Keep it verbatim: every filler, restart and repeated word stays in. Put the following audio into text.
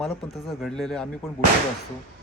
मला पण तसं घडलेलं आहे. आम्ही पण बोटीवर असतो.